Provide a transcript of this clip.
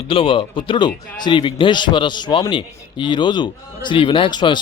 ముద్దుల పుత్రుడు శ్రీ విఘ్నేశ్వర స్వామిని ఈరోజు శ్రీ వినాయక స్వామి.